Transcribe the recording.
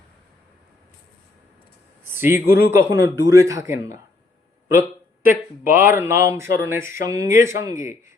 শ্রীগুরু কখনো দূরে থাকেন না। প্রত্যেকবার নাম স্মরণের সঙ্গে সঙ্গে।